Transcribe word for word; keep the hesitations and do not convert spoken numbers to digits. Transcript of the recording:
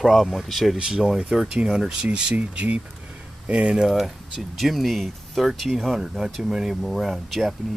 Problem, like I said, this is only thirteen hundred C C Jeep, and uh, it's a Jimny thirteen hundred. Not too many of them around. Japanese.